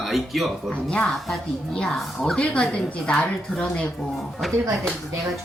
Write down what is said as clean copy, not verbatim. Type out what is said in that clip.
I 끼어 아빠도. 아니야, 아빠도 E야. 어딜 가든지 나를 드러내고 어딜 가든지 내가.